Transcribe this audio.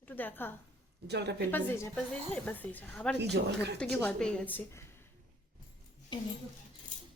একটু দেখা। জলটা ফেলবি। এপাশ দিয়ে যা, এপাশ দিয়ে যা, এপাশ দিয়ে যা। আবার কি জল ধরতে গিয়ে ভয় পেয়ে গেছি। এনে।